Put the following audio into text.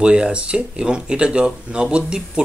বয়ে আসছে এবং এটা নবদ্বীপ।